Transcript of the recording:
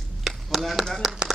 Holanda.